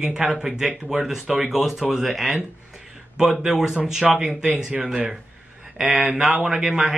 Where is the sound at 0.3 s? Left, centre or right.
Centre.